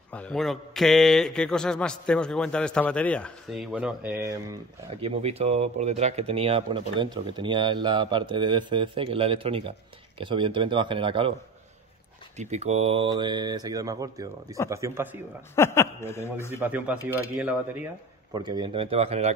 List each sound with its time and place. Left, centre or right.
0.1 s speech: centre
5.0 s speech: right
12.4 s speech: right
15.5 s speech: centre
16.5 s speech: centre
18.3 s speech: centre